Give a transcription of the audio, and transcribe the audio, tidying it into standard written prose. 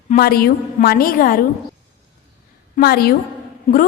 మరియు మణి గారు మరియు.